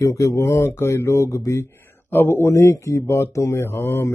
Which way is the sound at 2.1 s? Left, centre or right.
Left.